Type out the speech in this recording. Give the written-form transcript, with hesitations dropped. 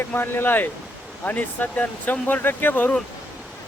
मानलेला आहे आणि सध्या 100% भरून.